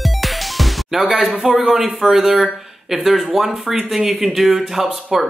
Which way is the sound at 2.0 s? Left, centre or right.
Centre.